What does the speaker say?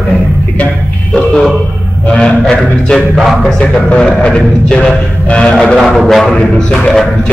हैं। ठीक है दोस्तों, एडमिक्सचर काम कैसे करता है? एडमिक्सचर अगर आप water reducing admixture.